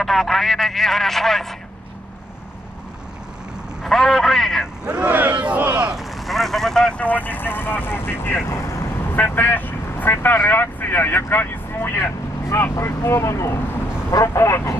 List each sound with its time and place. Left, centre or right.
0.0 s speech: centre
3.8 s speech: centre
4.8 s speech: centre
5.1 s a sound: right
5.9 s vehicle: centre
7.0 s speech: left
8.5 s speech: left
9.0 s speech: left
12.7 s speech: left